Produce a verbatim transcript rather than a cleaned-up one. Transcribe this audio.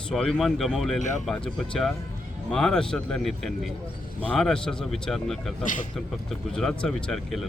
स्वाभिमान गमावलेल्या भाजपच्या महाराष्ट्रातल्या नेत्यांनी महाराष्ट्राचा विचार न करता फक्त आणि फक्त गुजरातचा विचार केलेला.